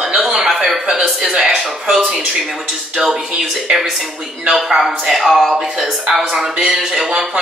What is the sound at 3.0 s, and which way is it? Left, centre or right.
Speech, centre.